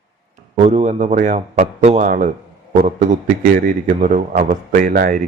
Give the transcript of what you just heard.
ഒരു എന്താ പറയുക, 10 വാള് പുറത്ത് കുത്തിക്കേറിയിരിക്കുന്നൊരു അവസ്ഥയിലായിരിക്കും.